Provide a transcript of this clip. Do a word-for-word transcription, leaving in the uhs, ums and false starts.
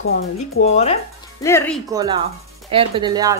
Con liquore, le ricola, erbe delle Alpi.